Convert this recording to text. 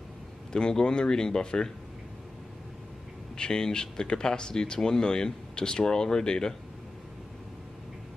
Then we'll go in the reading buffer, change the capacity to 1 million to store all of our data.